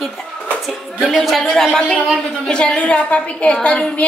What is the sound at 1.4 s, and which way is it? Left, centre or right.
A man's voice, centre.